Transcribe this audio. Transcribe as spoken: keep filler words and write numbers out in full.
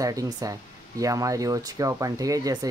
Settings है, ये हमारी हो चुकी है ओपन, ठीक है। जैसे।